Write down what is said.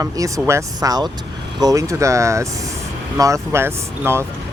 East, west, south, going to the northwest, north.